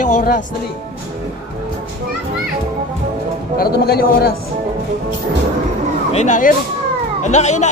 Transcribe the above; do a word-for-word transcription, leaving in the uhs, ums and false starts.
Yung oras, dali. Para tumagal yung oras. Ayun na, ayun. Anak, ayun na.